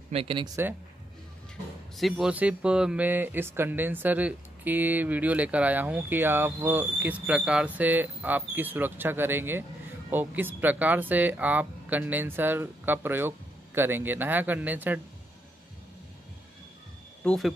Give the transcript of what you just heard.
Mechanic से। सिर्फ और सिर्फ मैं इस कंडेंसर की वीडियो लेकर आया हूं कि आप किस प्रकार से आपकी सुरक्षा करेंगे और किस प्रकार से आप कंडेंसर का प्रयोग करेंगे। नया कंडेंसर 250।